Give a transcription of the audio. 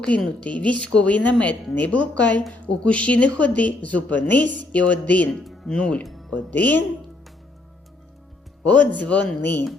Покинутий військовий намет, не блукай, у кущі не ходи, зупинись і 101 подзвони.